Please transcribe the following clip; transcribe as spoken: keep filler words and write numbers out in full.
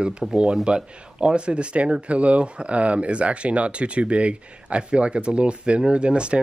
The purple one, but honestly the standard pillow um, is actually not too too big. I feel like it's a little thinner than a standard.